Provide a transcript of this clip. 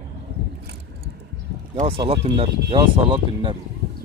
يا صلاة النبي، يا صلاة النبي.